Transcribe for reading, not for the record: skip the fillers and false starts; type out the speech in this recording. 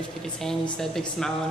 Because hand, you said big smile on.